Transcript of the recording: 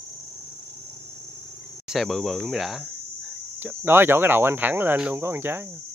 Xe bự bự mới đã. Đó chỗ cái đầu anh thẳng lên luôn có con trái.